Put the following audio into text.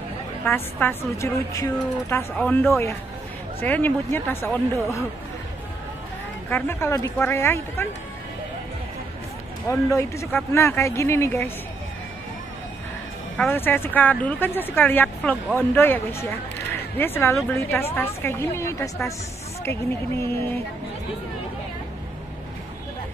Tas-tas lucu-lucu, tas Ondo ya. Saya nyebutnya tas Ondo. Karena kalau di Korea itu kan Ondo itu suka, nah kayak gini nih guys. Kalau saya suka dulu kan saya suka lihat vlog Ondo ya guys ya. Dia selalu beli tas-tas kayak gini, tas-tas kayak gini-gini.